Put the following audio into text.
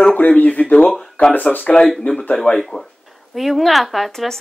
Rero kureba iyi video, kanda subscribe nimba utari wayikora. Uyu mwaka.